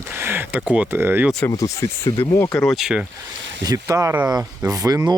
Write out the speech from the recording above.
Так от, і оце ми тут сидимо, коротше, гітара, вино.